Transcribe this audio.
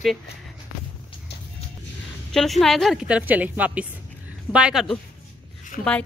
पे। चलो शनाया, घर की तरफ चले वापस। बाय कर दो, बाय।